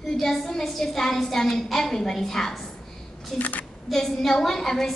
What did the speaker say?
Who does the mischief that is done in everybody's house? Does no one ever